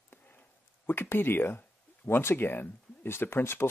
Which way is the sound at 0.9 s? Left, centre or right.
Left.